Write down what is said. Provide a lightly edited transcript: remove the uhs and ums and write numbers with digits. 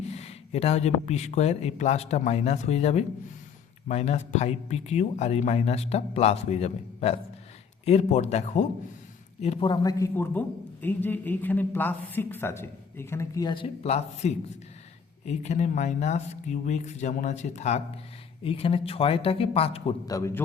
এটা হয়ে যাবে পি স্কোয়ার, এই প্লাসটা মাইনাস হয়ে যাবে, -5PQ, আর এই মাইনাসটা প্লাস হয়ে যাবে, ব্যাস। এরপর দেখো, এরপর আমরা কি করব, এই যে এইখানে +6 আছে, এইখানে কি আছে +6, এইখানে minus Q x যেমন আছে থাক, এইখানে 6টাকে 5 করতে হবে।